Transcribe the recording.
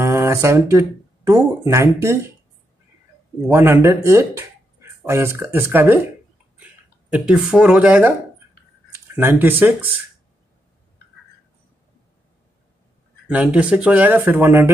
72, 90, 108 और इसका भी 84 हो जाएगा, 96, 96 हो जाएगा, फिर 100।